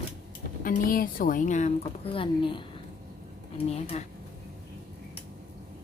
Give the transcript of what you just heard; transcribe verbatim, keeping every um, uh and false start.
อันนี้สวยงามกว่าเพื่อนเนี่ย อันนี้ค่ะ